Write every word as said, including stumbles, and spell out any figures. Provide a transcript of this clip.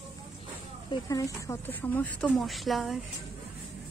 এখানে শত সমস্ত মশলা।